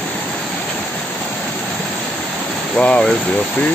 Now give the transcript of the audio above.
וואו, איזה יופי.